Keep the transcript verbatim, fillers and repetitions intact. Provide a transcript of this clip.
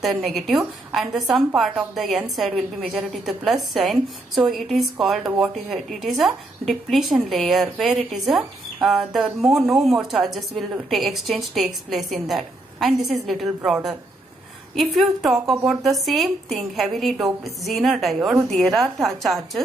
The negative, and the some part of the N side will be majority the plus sign. So it is called what is it? It is a depletion layer, where it is a uh, the more no more charges will exchange takes place in that, and this is little broader. If you talk about the same thing, heavily doped Zener diode, there are charges.